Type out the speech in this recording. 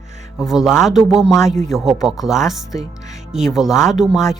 Владу бо маю його покласти, і владу маю.